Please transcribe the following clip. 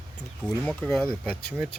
ఇది పూల మొక్క కాదు, పచ్చిమిర్చి.